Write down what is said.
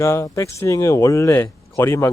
백스윙을 원래 거리만.